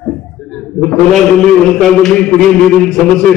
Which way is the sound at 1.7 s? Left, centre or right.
Centre.